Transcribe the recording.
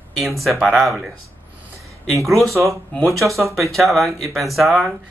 Inseparables. Incluso muchos sospechaban y pensaban